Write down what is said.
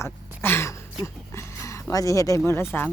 ว่าสิเฮ็ดได้มื้อละสาม